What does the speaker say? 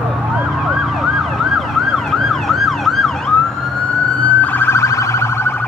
(no speech)